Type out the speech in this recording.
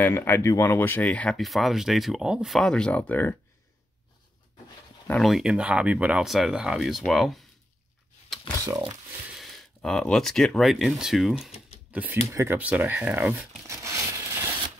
And I do want to wish a happy Father's Day to all the fathers out there. Not only in the hobby, but outside of the hobby as well. So let's get right into the few pickups that I have.